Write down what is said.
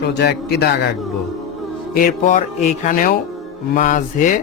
সোজা একটি দাগ আঁকবো। এরপর এইখানেও মাঝে।